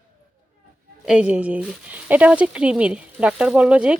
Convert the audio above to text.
এই যে এই যে এই যে এটা হচ্ছে কৃমির। ডাক্তার বললো যে।